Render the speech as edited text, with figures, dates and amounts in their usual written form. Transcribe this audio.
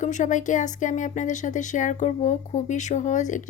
সবাইকে আজকে আমি আপনাদের সাথে শেয়ার করব খুবই সহজ একটি